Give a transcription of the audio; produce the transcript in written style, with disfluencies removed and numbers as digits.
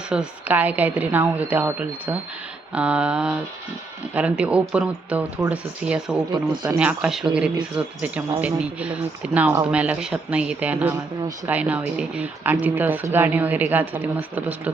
असं काय काहीतरी नाव होतं त्या हॉटेलचं, कारण ते ओपन होतं थोडंसंच, हे असं ओपन होतं आणि आकाश वगैरे दिसत होतं, त्याच्यामुळे त्यांनी ते नाव होतं, माझ्या लक्षात नाही आहे त्या नावात काय नाव आहे ते. आणि तिथं असं गाणे वगैरे गात होते, मस्त बसलो.